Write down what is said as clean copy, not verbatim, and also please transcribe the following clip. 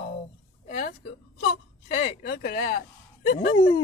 That's cool. Oh, hey, look at that. Ooh.